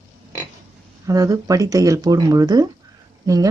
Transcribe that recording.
அதாவது படித்தையல் போடும்பொழுது நீங்கள்